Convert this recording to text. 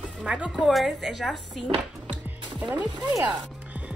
Michael Kors, as y'all see. And let me tell y'all.